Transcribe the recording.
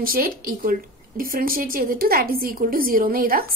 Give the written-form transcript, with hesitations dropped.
Differentiate ചെയ്തിട്ട് that is equal to 0 എന്ന് എഴുതാം.